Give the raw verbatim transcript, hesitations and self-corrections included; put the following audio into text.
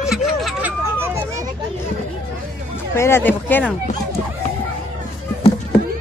Espérate, ¿por qué no?